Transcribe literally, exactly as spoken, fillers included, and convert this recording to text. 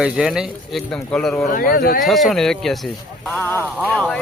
છે નહીં, એકદમ કલર વાળો માલ છે. છસો ને એક્યાસી.